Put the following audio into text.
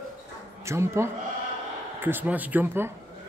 Jumper, Christmas jumper.